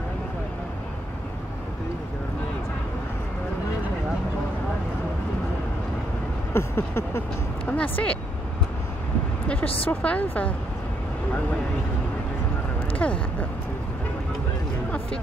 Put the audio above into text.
And that's it. They just swap over. Look at that, look. Off you